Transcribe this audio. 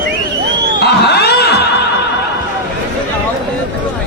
ఆహా!